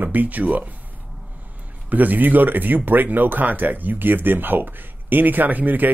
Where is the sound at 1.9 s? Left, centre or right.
Right.